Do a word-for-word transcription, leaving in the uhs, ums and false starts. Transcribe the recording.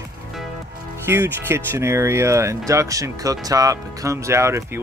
Huge kitchen area, induction cooktop. It comes out if you